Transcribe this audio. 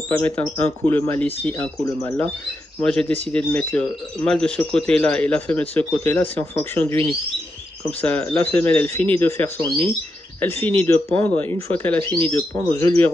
Pas mettre un coup le mâle ici, un coup le mâle là. Moi, j'ai décidé de mettre le mâle de ce côté-là et la femelle de ce côté-là, c'est en fonction du nid. Comme ça, la femelle, elle finit de faire son nid, elle finit de pondre. Une fois qu'elle a fini de pondre, je lui